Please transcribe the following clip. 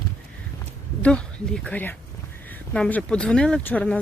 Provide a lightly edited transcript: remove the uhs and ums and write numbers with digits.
До лікаря. Нам вже подзвонили вчора, нас.